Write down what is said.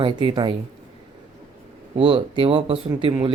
माहिती नाही व तेव्हापासून ती मुले.